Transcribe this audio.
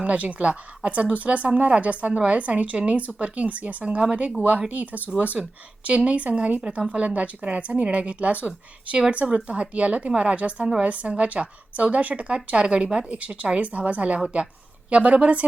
सामना जिंकला. आजचा दुसरा सामना राजस्थान रॉयल्स आणि चेन्नई सुपर किंग्स या संघामध्ये गुवाहाटी इथं सुरू असून चेन्नई संघाने प्रथम फलंदाजी करण्याचा निर्णय घेतला असून शेवटचं वृत्त हाती आलं तेव्हा राजस्थान रॉयल्स संघाच्या 14 षटकात 4 गडी बाद 140 धावा झाल्या होत्या. याबरोबरच हे.